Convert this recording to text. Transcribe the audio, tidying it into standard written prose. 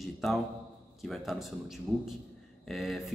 Digital, que vai estar no seu notebook.